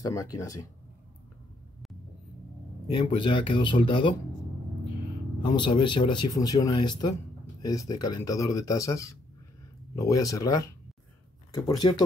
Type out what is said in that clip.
Esta máquina así. Bien, pues ya quedó soldado. Vamos a ver si ahora sí funciona esto, este calentador de tazas. Lo voy a cerrar. Que por cierto,